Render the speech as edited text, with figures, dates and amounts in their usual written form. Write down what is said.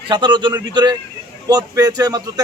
17 জনের ভিতরে পদ পেয়েছে মাত্র।